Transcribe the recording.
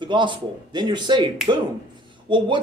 The gospel. Then you're saved. Boom. Well,